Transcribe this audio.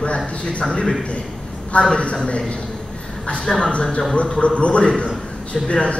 अतिशय चांगली व्यक्ती आहे, फार म्हणजे चांगली आहे. असल्या माणसांच्यामुळं थोडं ग्लोबल येतं. शब्बीर.